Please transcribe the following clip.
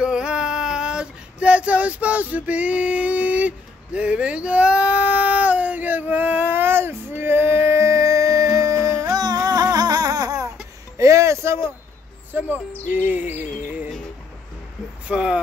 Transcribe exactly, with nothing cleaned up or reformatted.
Your house, that's how it's supposed to be. Living on and get run free. Ah, yeah, some more, some more. Yeah. Fun.